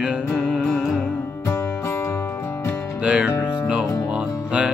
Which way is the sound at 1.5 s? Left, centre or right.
Left.